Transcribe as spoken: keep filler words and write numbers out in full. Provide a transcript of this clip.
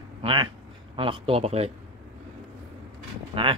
มาเอาหลักตัวบอกเลย มา